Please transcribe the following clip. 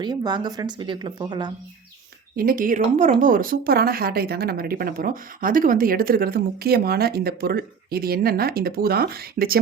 வாங்க ஃப்ரெண்ட்ஸ், வீடியோக்குள்ளே போகலாம். இன்றைக்கி ரொம்ப ரொம்ப ஒரு சூப்பரான ஹேர் டை தாங்க நம்ம ரெடி பண்ண போகிறோம். அதுக்கு வந்து எடுத்துருக்கிறது முக்கியமான இந்த பொருள். இது என்னென்னா இந்த பூ தான். இந்த.